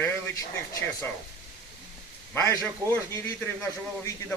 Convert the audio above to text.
Кириличних чисел. Майже кожній літері в нашому алфавіті.